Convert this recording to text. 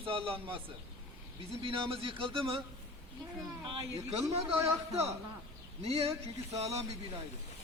Sallanması. Bizim binamız yıkıldı mı? Hayır. Yıkılmadı, ayakta. Niye? Çünkü sağlam bir binaydı.